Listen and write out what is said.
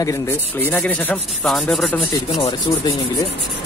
ആക്കിയിട്ടുണ്ട്. ക്ലീൻ ആക്കിയതിന് ശേഷം സാൻഡ് പേപ്പർ ഇട്ടൊന്ന് ശരിക്കും ഉരച്ചു കൊടുത്തു കഴിഞ്ഞെങ്കിൽ.